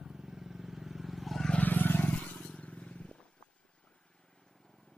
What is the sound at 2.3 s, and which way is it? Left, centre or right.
Vehicle, left.